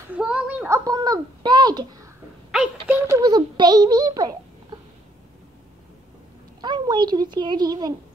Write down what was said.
Crawling up on the bed. I think it was a baby, but I'm way too scared to even.